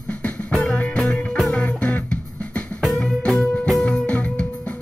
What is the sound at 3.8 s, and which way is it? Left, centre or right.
Music, centre.